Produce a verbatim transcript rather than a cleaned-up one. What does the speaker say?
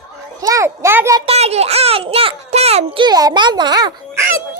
그럼 여기까지 안녕. 다음 주에 만나요. 안녕.